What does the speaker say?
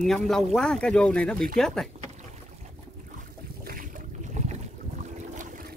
Ngâm lâu quá cá rô này nó bị chết rồi.